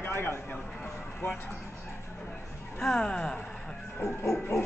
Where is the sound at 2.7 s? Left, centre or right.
Centre.